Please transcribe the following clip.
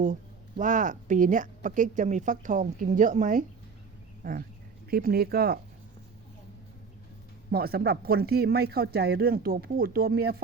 ว่าปีเนี้ยป้ากิ๊กจะมีฟักทองกินเยอะไหม คลิปนี้ก็ เหมาะสำหรับคนที่ไม่เข้าใจเรื่องตัวผู้ตัวเมีย